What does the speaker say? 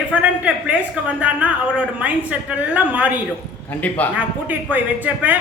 Different பிளேஸ்க்கு வந்தான்னா அவரோட மைண்ட் செட்டெல்லாம் மாறிடும். கண்டிப்பாக. நான் கூட்டிகிட்டு போய் வச்சப்ப.